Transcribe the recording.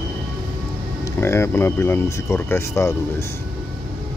Penampilan musik orkestra tuh guys.